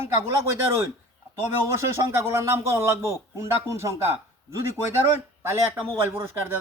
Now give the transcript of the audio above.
সংখ্যাগুলা কইতে রইন, তবে অবশ্যই সংখ্যাগুলোর নাম কোন লাগবো, কোনটা কোন সংখ্যা যদি কইতে রইন তাহলে একটা মোবাইল পুরস্কার দেওয়া।